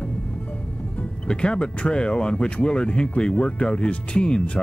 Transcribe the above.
The Cabot Trail on which Willard Hinckley worked out his teens,